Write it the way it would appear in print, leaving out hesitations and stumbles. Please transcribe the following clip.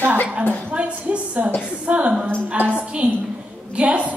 Back and appoints his son Solomon as king. Guess